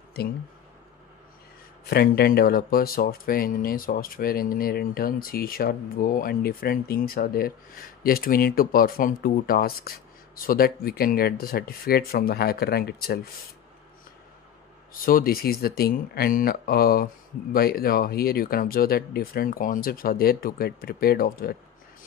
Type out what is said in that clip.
Thing. Front-end developer, software engineer, software engineer intern, C Sharp, Go, and different things are there. Just we need to perform two tasks so that we can get the certificate from the HackerRank itself. So this is the thing, and here you can observe that different concepts are there to get prepared of that.